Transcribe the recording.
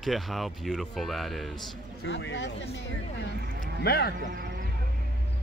Look at how beautiful that is. Two eagles. America. America.